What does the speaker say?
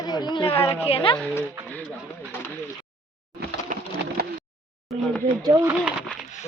Railing लगा रखी है ना।